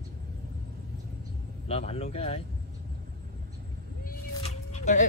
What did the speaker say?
Lo mạnh luôn cái ơi.